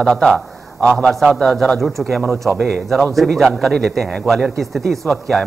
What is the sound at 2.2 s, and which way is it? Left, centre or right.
Speech, right.